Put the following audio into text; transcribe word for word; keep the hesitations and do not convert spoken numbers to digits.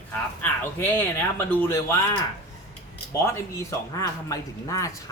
ครับ อ่ะโอเคนะครับ มาดูเลยว่า Boss เอ็ม อี ยี่สิบห้าทำไมถึงน่าใช้